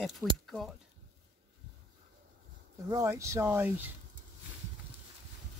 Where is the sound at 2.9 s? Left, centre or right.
Centre.